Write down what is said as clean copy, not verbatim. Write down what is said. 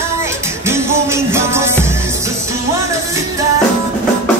明不明白？这是我的时代。